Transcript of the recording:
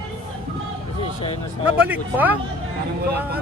Kasi siya yung nasa Nabalik ba? Parang wala.